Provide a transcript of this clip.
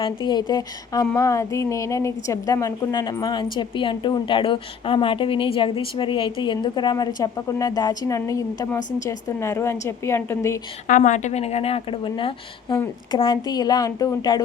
క్రాంతి అయితే అమ్మ అది నేనే నీకు చెప్దాం అనుకున్నానమ్మా అని చెప్పి అంటూ ఉంటాడు. ఆ మాట విని జగదీశ్వరి అయితే ఎందుకురా మరి చెప్పకుండా దాచి నన్ను ఇంత మోసం చేస్తున్నారు అని చెప్పి అంటుంది. ఆ మాట వినగానే అక్కడ ఉన్న క్రాంతి ఇలా అంటూ ఉంటాడు.